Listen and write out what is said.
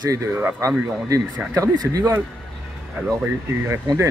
De Abraham lui ont dit, mais c'est interdit, c'est du vol. Alors il répondait,